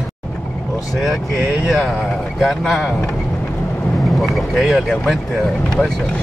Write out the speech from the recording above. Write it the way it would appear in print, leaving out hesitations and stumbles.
O sea que ella gana por lo que ella le aumente el precio.